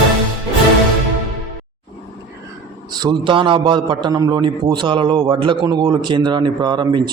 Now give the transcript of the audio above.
సుల్తానాబాద్ పట్టణంలోని పూసాలలో వడ్ల కొనుగోలు కేంద్రాన్ని ప్రారంభించి.